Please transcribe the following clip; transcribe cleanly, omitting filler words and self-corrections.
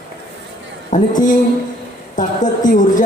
आणि ती ताकद, ती ऊर्जा.